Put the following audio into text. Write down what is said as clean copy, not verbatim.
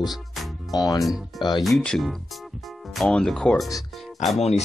On YouTube on the Korkz. I've only